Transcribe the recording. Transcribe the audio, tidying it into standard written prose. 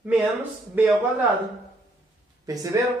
Menos b ao quadrado. Perceberam?